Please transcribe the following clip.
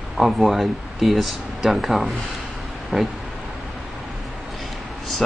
Awfullideas.com, right? So.